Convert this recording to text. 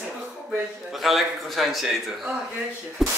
Een goed beetje. We gaan lekker croissantjes eten. Oh jeetje.